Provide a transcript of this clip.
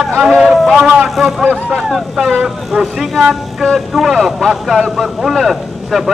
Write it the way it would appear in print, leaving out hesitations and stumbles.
Akhir bawah 21 tahun, pusingan kedua bakal bermula.